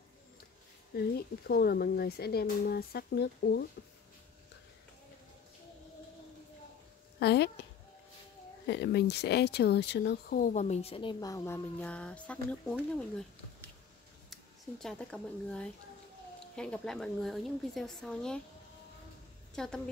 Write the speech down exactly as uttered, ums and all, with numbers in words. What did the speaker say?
Đấy, khô rồi mọi người sẽ đem sắc nước uống. Đấy. Mình sẽ chờ cho nó khô và mình sẽ đem vào mà mình uh, sắc nước uống nha mọi người. Xin chào tất cả mọi người. Hẹn gặp lại mọi người ở những video sau nhé. Chào tạm biệt.